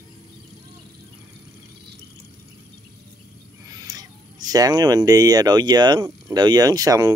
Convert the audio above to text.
Sáng mình đi đổ dớn xong.